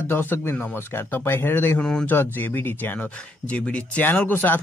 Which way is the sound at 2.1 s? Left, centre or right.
Left.